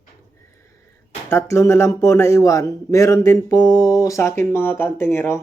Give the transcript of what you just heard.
Tatlo na lang po na iwan. Meron din po sa akin, mga kaantingero.